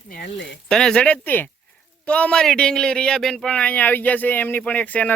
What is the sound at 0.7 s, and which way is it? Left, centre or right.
Speech, centre.